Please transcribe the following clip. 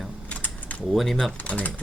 โอ้โหอันนี้แบบอะไร